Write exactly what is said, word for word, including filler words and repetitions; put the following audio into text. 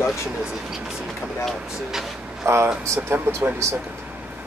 Production is it? You see it coming out soon? Uh, September twenty-second.